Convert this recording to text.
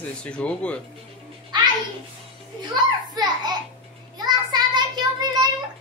Esse jogo. Ai! Nossa! É engraçado é que eu virei um.